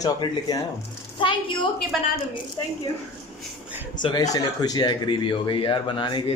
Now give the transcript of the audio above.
Chocolate लेके आया हूँ। Thank you, okay बना दूंगी, thank you. So guys चलिए, खुशी एग्री भी हो गई यार बनाने के।